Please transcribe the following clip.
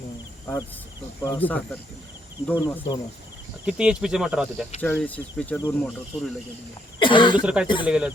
आज 6 तारखेला 2 वाजता. 2 वाजता. किती HPचे मोटर होते त्या? 40 HPच्या दोन मोटर चोरीला गेलेल्या. अजून दुसरं काय चोरीला गेलं?